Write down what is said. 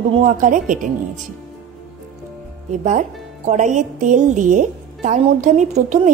ডুমো আকারে কেটে নিয়েছি। এবার কড়াইয়ে তেল দিয়ে তার মধ্যে আমি প্রথমে